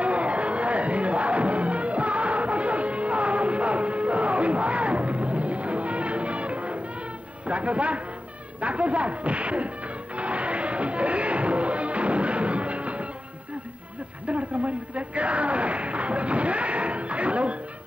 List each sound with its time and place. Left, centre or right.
0.0 s music: right
7.4 s a man's voice: right
10.1 s music: right
14.2 s a sound: right